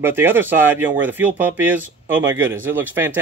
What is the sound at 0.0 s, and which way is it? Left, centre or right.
Speech, centre.